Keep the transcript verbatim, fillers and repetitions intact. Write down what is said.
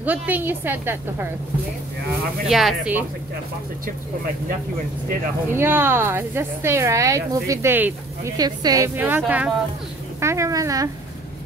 Good thing you said that to her. Yeah, I'm gonna buy Yeah, see? a box of, a box of chips for my nephew and sit at home. Yeah, just stay, right? Movie Yeah, see. date. You keep safe. You're welcome. Bye, Hermana.